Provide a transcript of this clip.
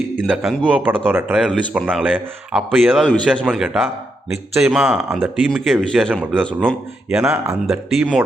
இந்த கங்குவா படத்தோட trailer release பண்ணுறாங்களே, அப்போ ஏதாவது விசேஷமானு கேட்டால் நிச்சயமாக அந்த டீமுக்கே விசேஷம் அப்படி தான் சொல்லணும். ஏன்னா அந்த டீமோட